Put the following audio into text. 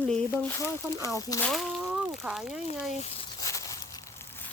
หลีเบิ่งฮอยคนเอาพี่น้อง ขาใหญ่ๆ